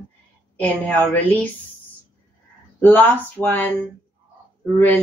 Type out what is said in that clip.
Inhale, release. Last one, release.